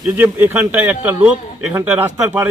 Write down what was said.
যে এখানটায় একটা লোক এখানটায় রাস্তার পাড়ে।